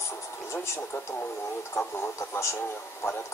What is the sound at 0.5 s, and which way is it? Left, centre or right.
Speech, left.